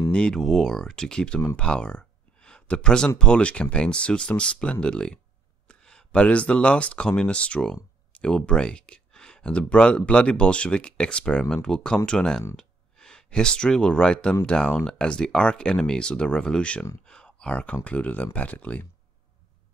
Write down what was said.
Need war to keep them in power. The present Polish campaign suits them splendidly. But it is the last communist straw. It will break, and the bloody Bolshevik experiment will come to an end. History will write them down as the arch-enemies of the revolution, R concluded emphatically.